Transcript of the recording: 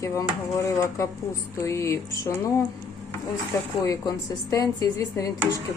Я вам говорила, капусту і пшоно ось такої консистенції. Звісно, він трішки